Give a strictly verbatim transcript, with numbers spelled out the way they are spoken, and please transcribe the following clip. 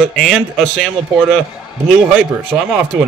And a Sam Laporta blue hyper. So I'm off to an